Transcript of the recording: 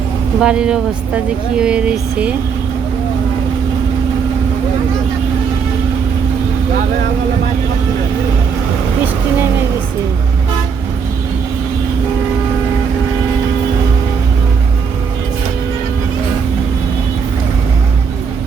বাড়ির অবস্থা যে কি হয়ে রয়েছে। বৃষ্টি নেমে গেছে।